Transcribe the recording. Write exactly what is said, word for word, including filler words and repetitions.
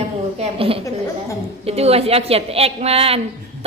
หมูแก้มเปิดคืนแล้ว จะดูว่าสิเอาเขียดแอกมาอัน